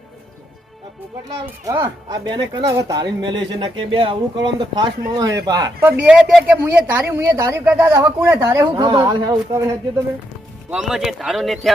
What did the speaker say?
આ પોપટલાલ, હા. આ બેને કના હવે તારીને મેલે છે, નકે બે અવળું કરવામાં તો ફાસ્ટ માણસ હે બહાર. તો બે બે કે મુએ ધારી મુએ ધારી કરતા હતા. હવે કોને ધારે હું ખબર? હાલ હાલ ઉતારે હેડજો તમે. ગામમાં જે ધારો ને.